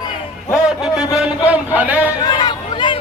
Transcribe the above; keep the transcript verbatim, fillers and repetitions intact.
Vote দিবেন কোনখানে?